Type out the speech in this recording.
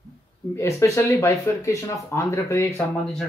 Especially bifurcation of Andhra Pradesh సంబంధించిన.